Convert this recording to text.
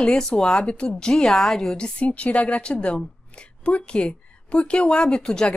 Estabeleça o hábito diário de sentir a gratidão. Por quê? Porque o hábito de